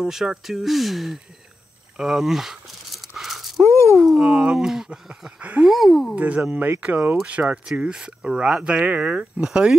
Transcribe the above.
Little shark tooth. There's a Mako shark tooth right there. Nice.